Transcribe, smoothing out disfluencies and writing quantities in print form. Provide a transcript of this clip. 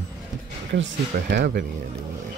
I'm gonna see if I have any Andy Williams.